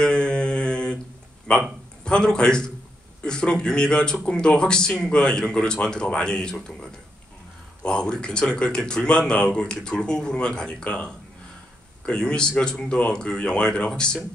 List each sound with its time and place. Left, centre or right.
0.0 s mantra: centre
1.5 s speech: centre
7.8 s speech: centre
12.1 s speech: centre